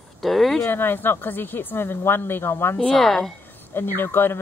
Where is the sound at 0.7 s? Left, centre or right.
Left.